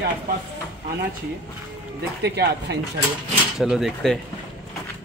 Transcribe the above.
के आसपास आना चाहिए। देखते क्या आता है इंशाल्लाह। चलो देखते हैं।